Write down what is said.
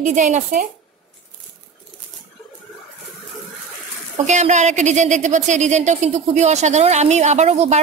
Design আছে। ওকে, আমরা আর একটা ডিজাইন দেখতে পাচ্ছি, এই ডিজাইনটাও কিন্তু খুবই অসাধারণ। আমি আবারও।